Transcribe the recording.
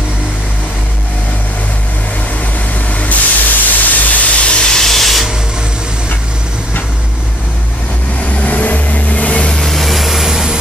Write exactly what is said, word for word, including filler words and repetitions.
(no speech)